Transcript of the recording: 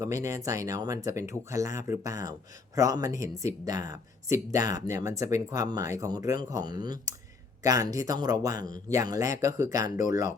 ก็ไม่แน่ใจนะว่ามันจะเป็นทุกขลาภหรือเปล่า เพราะมันเห็น10ดาบ10ดาบเนี่ยมันจะเป็นความหมายของเรื่องของ การที่ต้องระวัง อย่างแรกก็คือการโดนหลอก